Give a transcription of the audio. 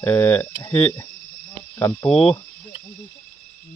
Hi kan pu.